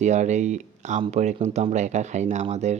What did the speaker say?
আর এই আম পেড়ে কিন্তু আমরা একা খাই না, আমাদের।